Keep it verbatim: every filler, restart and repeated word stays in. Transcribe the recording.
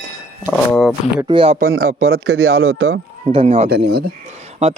अ, भेटूया आपण अ, परत कधी आलो होतं. धन्यवाद. धन्यवाद.